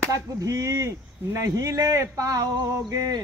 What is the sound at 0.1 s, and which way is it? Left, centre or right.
Speech, right.